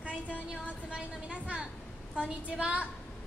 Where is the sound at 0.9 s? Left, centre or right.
Right.